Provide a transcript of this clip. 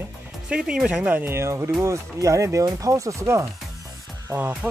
세게 당기면 장난 아니에요. 그리고 이 안에 내오는 파워 소스가,